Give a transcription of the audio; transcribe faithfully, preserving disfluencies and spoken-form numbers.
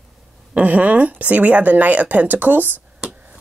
Mm-hmm. See, we have the Knight of Pentacles.